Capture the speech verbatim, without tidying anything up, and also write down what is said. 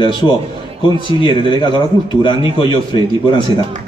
Suo consigliere delegato alla cultura Nico Ioffredi. Buonasera.